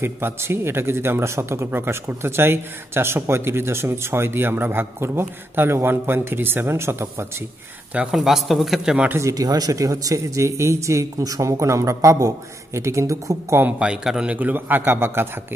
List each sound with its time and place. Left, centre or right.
0.0 s speech: right
8.1 s speech: centre
9.3 s speech: right
13.7 s a man's voice: centre; by 15.4 s right